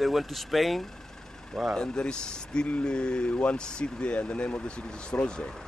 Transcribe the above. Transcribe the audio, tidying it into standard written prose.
They went to Spain. Wow. And there is still one city there, and the name of the city is Strozzi.